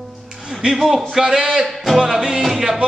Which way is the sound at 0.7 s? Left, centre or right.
Centre.